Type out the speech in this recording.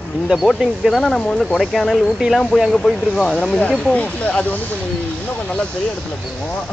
இந்த போட்டிங்க்கு தானே நம்ம வந்து கொடைக்கானல் ஊட்டிலாம் போய் அங்கே போயிட்டு இருக்கோம். அது நம்ம இங்கே போவோம். அது வந்து கொஞ்சம் இன்னும் கொஞ்சம் நல்லா பெரிய இடத்துல போவோம்.